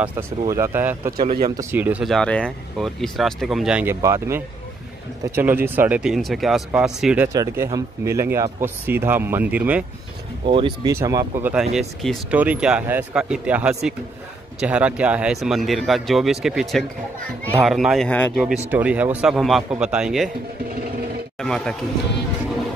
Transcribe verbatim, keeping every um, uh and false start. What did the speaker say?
रास्ता शुरू हो जाता है। तो चलो जी, हम तो सीढ़ियों से जा रहे हैं और इस रास्ते को हम जाएंगे बाद में। तो चलो जी, साढ़े तीन सौ के आसपास सीढ़ियाँ चढ़ के हम मिलेंगे आपको सीधा मंदिर में। और इस बीच हम आपको बताएंगे इसकी स्टोरी क्या है, इसका ऐतिहासिक चेहरा क्या है इस मंदिर का, जो भी इसके पीछे धारणाएं हैं, जो भी स्टोरी है, वो सब हम आपको बताएंगे। माता की।